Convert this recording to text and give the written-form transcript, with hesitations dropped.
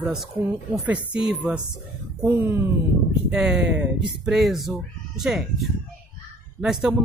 Com ofensivas, com desprezo. Gente, nós estamos